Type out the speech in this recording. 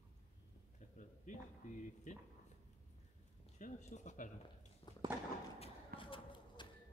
Так, раз, три, четыре, пять. Сейчас все покажем.